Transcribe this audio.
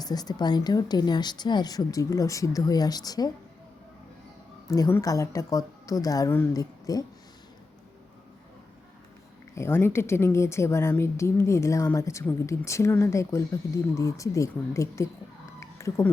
আস্তে আস্তে পানিটাও টেনে আসছে আর সবজিগুলোও সিদ্ধ হয়ে আসছে। দেখুন কালারটা কত দারুণ দেখতে। অনেকটা টেনে গিয়েছে। এবার আমি ডিম দিয়ে দিলাম। আমার কাছে মুরগির ডিম ছিল না, তাই কোয়েল পাখি ডিম দিয়েছি। দেখুন দেখতে কীরকম।